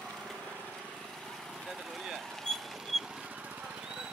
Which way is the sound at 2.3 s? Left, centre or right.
Centre.